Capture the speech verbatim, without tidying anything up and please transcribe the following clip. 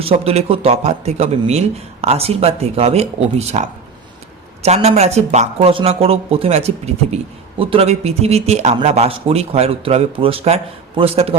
শব্দ লেখো, তফাৎ থেকে হবে মিল, আশীর্বাদ থেকে হবে অভিশাপ। চার নম্বর আছে বাক্য রচনা করো। প্রথমে আছে পৃথিবী, উত্তর হবে পৃথিবীতে আমরা বাস করি। ক্ষয়ের উত্তর হবে পুরস্কার, পুরস্কার থেকে।